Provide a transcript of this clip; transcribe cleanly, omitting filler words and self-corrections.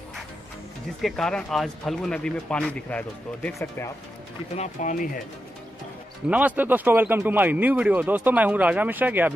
जिसके कारण आज फल्गु नदी में पानी दिख रहा है। दोस्तों देख सकते हैं आप कितना पानी है। नमस्ते दोस्तों, welcome to my new video. दोस्तों मैं हूं राजा मिश्रा गया।